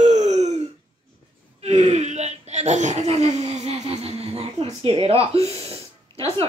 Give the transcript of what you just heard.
That's not scary at all. That's not.